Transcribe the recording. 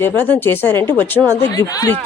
జయప్రదం చేశారంటే వచ్చిన వాళ్ళందరూ గిఫ్ట్లు.